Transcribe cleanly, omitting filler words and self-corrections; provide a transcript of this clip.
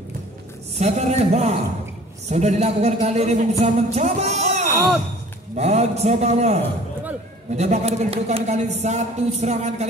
Satu Reva sudah dilakukan kali ini, pemirsa mencoba menyebabkan kedudukan kali satu serangan kali.